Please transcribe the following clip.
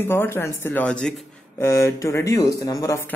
Power transistor logic to reduce the number of